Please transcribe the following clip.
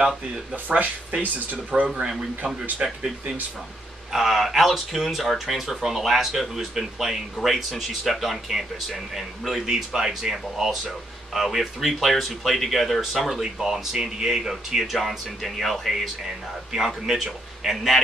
About the fresh faces to the program we can come to expect big things from. Alex Koonze, our transfer from Alaska, who has been playing great since she stepped on campus and really leads by example also. We have three players who played together summer league ball in San Diego, Tia Johnson, Danielle Hayes, and Bianca Mitchell. And that